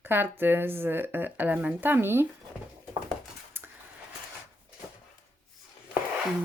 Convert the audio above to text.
Karty z elementami.